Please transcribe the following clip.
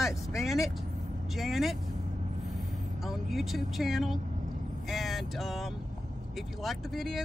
It's Vanett Janet on YouTube channel. And if you like the video,